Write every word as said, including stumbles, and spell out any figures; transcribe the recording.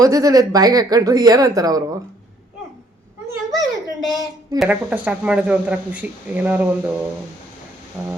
ಮಧ್ಯದಲ್ಲಿ ಎದ್ದು ಬಾಯಿಗೆ ಹಾಕೊಂಡ್ರೆ ಏನಂತಾರೆ ಅವರು? ನಾನು ಎಲ್ಲಿ ಹಾಕೊಂಡೆ? ಟೆರಕೋಟ ಸ್ಟಾರ್ಟ್ ಮಾಡಿದ್ರೆ ಒಂಥರ ಖುಷಿ, ಏನಾದ್ರು ಒಂದು.